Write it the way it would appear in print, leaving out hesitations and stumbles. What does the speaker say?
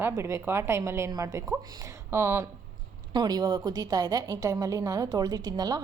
ಬಿಡಬೇಕು. ಆ ಟೈಮಲ್ಲಿ ಏನು ಮಾಡಬೇಕು ನೋಡಿ, ಇವಾಗ ಕುದೀತಾ ಇದೆ. ಈ ಟೈಮಲ್ಲಿ ನಾನು ತೊಳೆದಿಟ್ಟಿದ್ನಲ್ಲ.